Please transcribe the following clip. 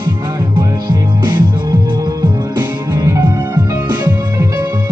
I worship His holy name.